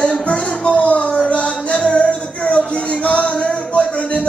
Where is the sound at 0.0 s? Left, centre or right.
Left.